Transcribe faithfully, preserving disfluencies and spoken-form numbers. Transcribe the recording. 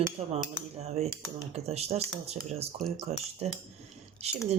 Tamamını ilave ettim arkadaşlar. Salça biraz koyu kaçtı. Şimdi